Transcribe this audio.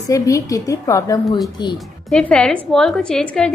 से भी कितनी प्रॉब्लम हुई थी। फिर फेरिस बॉल को चेंज कर।